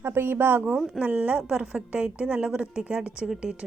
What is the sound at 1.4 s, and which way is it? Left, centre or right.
A woman's voice, right.